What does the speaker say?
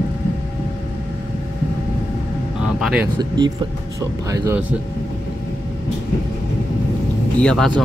8点11分所拍摄的是128次。